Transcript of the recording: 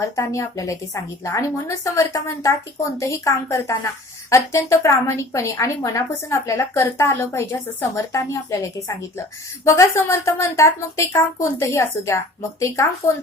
समर्थांनी आपल्याला इथे सांगितलं. आणि म्हणूनच समर्थ म्हणतात की कोणतंही काम करताना अत्यंत प्रामाणिकपणे आणि मनापासून आपल्याला करता आलं पाहिजे, असं समर्थांनी आपल्याला इथे सांगितलं. बघा, समर्थ म्हणतात, मग ते काम कोणतंही असू द्या, मग ते काम कोणतं.